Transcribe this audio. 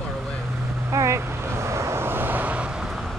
Far away. All right.